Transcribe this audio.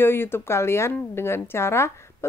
YouTube kalian dengan cara